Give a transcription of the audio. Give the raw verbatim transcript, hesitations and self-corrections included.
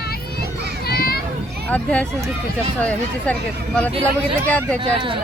अध्याय अशीच दिसते त्या ह्याची सारखेच. मला तिला बघितलं की अध्यायाची आठवण.